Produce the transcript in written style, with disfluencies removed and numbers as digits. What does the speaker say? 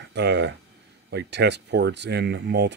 like test ports in